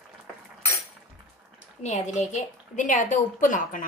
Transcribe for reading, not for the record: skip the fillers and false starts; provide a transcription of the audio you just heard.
ഇനി അതിലേക്ക് ഇതിന്റെ അകത്ത് ഉപ്പ് നോക്കണം.